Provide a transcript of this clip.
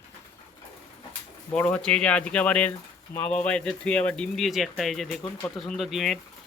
বড় হচ্ছে। এই যে আজকে আবার এর মা বাবা এদের থুয়ে আবার ডিম দিয়েছে একটা। এই যে দেখুন কত সুন্দর ডিমের।